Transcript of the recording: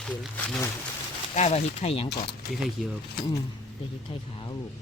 กล้าว่าเห็ดไข่หยังก่อน เห็ดไข่เขียว แต่เห็ดไข่ขาวลูก